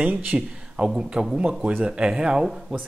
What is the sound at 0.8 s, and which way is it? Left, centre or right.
Speech, centre.